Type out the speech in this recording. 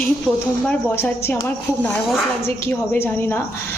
এই প্রথমবার বসাচ্ছি, আমার খুব নার্ভাস লাগছে, কি হবে জানি না।